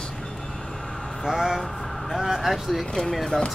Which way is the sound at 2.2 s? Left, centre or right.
Centre.